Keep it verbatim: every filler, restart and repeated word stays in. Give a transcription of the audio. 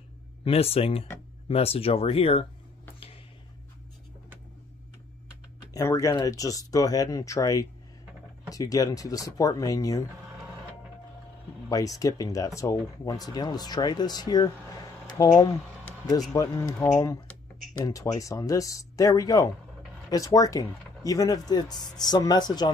Missing message over here. And we're gonna just go ahead and try to get into the support menu by skipping that. So once again, let's try this here. Home, this button, home, and twice on this. There we go. It's working. Even if it's some message on